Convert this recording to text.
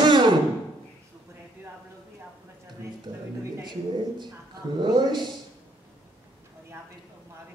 Super happy आप लोग भी, आप लोग चल रहे हैं। खुश। और यहाँ पे।